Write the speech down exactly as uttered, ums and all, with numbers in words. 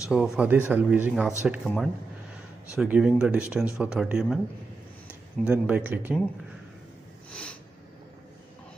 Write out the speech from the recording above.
So for this I'll be using offset command. So giving the distance for thirty millimeters, and then by clicking.